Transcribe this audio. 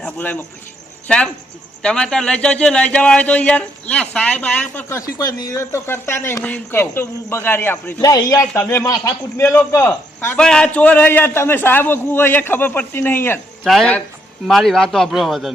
બોલાય મફત. સાહેબ, તમે ત્યાં લઈ જજો, લઈ જવા હોય તો યાર. એટલે સાહેબ આયા પણ કશું કોઈ નિર્ણય તો કરતા નહીં, હું એમ કહું. એક તો ઊંઘ બગાડી આપણી તો. લે યાર, તમે માથાકૂટ મેલો કે. પણ આ ચોર હે યાર, તમે સાહેબો કુ હોય એ ખબર પડતી નહીં યાર. સાહેબ, મારી વાત વાપરો હવે તમે.